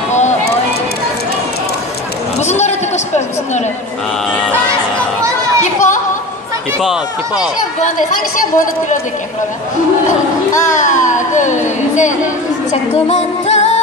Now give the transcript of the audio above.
무슨 노래 듣고 싶어요? 무슨 노래? 아. 깊어? 깊어, 깊어. 시간 무한대, 상희 시간 무한대 들려드릴게요, 그러면. 하나, 둘, 셋. 자꾸만 더.